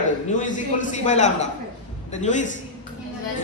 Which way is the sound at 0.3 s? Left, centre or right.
Left.